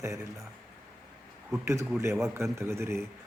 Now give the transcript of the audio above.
ತಯಾರಿಲ್ಲ. ಹುಟ್ಟಿದ ಕೂಡಲೇ ಯಾವಾಗ ಕಣ್ಣು ತೆಗೆದಿರಿ.